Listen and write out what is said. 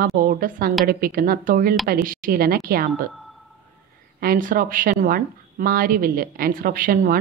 Board സംഘടിപ്പിക്കുന്ന തൊഴിൽ പരിശീലന camp? Answer option 1, Marivillu. Answer option 1.